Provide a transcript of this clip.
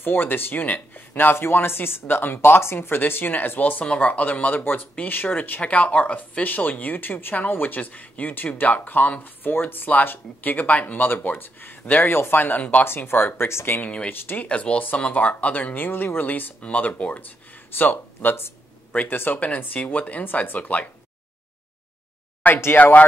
For this unit. Now, if you want to see the unboxing for this unit as well as some of our other motherboards, be sure to check out our official YouTube channel, which is youtube.com/gigabytemotherboards. There you'll find the unboxing for our BRIX Gaming UHD as well as some of our other newly released motherboards. So let's break this open and see what the insides look like. Alright, DIY.